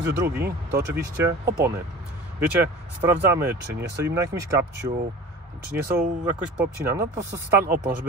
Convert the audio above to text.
Drugi to oczywiście opony. Wiecie, sprawdzamy, czy nie stoimy na jakimś kapciu, czy nie są jakoś poobcinane, no po prostu stan opon, żeby